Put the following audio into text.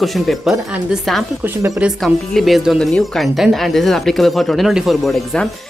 Question paper, and this sample question paper is completely based on the new content, and this is applicable for 2024 board exam.